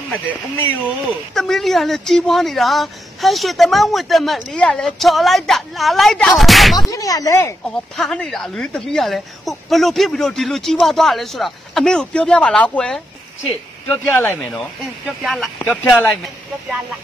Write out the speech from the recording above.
မတဲ့အမေကို သမီးလေးကလည်းကြီးပွားနေတာဟဲ့ရွှေတမန်းဝင်တမန်လေးကလည်းချော်လိုက်တာလာလိုက်တာ ဘာဖြစ်နေရလဲ အော်ဖားနေတာလေသမီးကလည်းဟိုဘလို့ဖြစ်ပြီးတော့ဒီလိုကြီးပွားသွားလဲဆိုတာအမေကိုပြောပြပါလားကွယ် ချစ်ပြောပြလိုက်မယ်နော် အင်းပြောပြလိုက် ပြောပြလိုက်မယ် ပြောပြလိုက်။